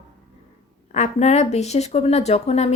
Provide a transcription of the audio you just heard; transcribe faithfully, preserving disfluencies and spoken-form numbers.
আপনারা বিশ্বাস করবেন না, যখন আমি